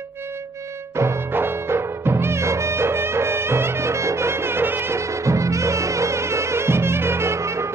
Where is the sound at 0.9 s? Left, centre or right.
Right.